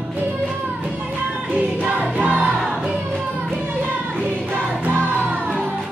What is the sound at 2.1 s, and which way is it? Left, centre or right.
Music, right.